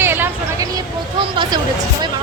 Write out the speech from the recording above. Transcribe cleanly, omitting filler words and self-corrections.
এলাম সোনাকে নিয়ে প্রথম বাসে উঠেছি। সবাই।